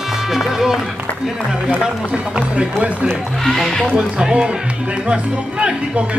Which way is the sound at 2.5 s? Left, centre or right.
Right.